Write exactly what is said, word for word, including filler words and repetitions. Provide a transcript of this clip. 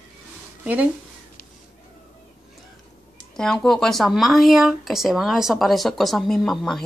Miren. Tengan cuidado con esas magias que se van a desaparecer con esas mismas magias.